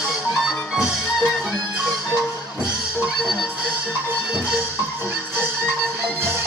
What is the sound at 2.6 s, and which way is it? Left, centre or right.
Music, centre.